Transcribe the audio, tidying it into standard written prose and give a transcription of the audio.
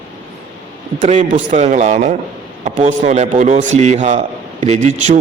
ഇത്രയും പുസ്തകങ്ങളാണ് അപ്പോസ്തലനായ പൗലോസ് ശ്ലീഹ രചിച്ചു.